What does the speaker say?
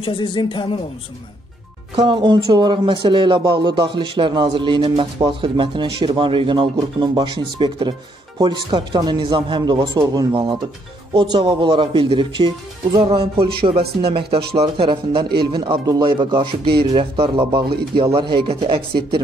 Təhlükəsizliyim təmin olunsun mənim. Kanal 13 olaraq məsələ ilə bağlı Daxili İşlər Nazirliyinin mətbuat xidmətinin Şirvan regional qrupunun baş inspektoru polis kapitanı Nizam Həmidova sorğu ünvanladıq. O cavab olaraq bildirib ki, Ucar rayon polis şöbəsinin əməkdaşları tərəfindən Elvin Abdullayevə qarşı qeyri-rəftarla bağlı iddialar həqiqəti əks etdirmir.